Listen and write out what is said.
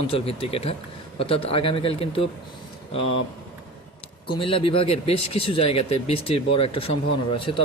অঞ্চল ভিত্তিক এটা, অর্থাৎ আগামীকাল কিন্তু কুমিল্লা বিভাগের বেশ কিছু জায়গাতে বৃষ্টির বড় একটা সম্ভাবনা রয়েছে।